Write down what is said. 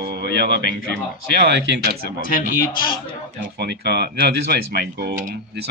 Yeah, Bang Dream. So yeah, I think that's about 10 each. Morfonica. No, this one is my goal. This